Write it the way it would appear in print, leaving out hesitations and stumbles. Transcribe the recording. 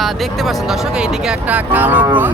দেখতে পাচ্ছেন দর্শক, এইদিকে একটা কালো ক্রস।